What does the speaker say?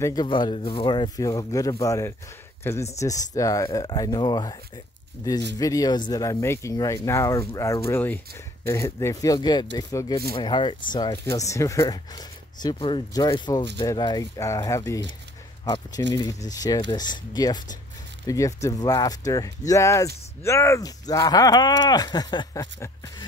Think about it, the more I feel good about it, because it's just, I know these videos that I'm making right now are really, they feel good. They feel good in my heart. So I feel super, super joyful that I have the opportunity to share this gift, the gift of laughter. Yes, yes!